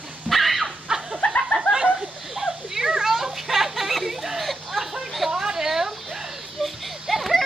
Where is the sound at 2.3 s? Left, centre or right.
Centre.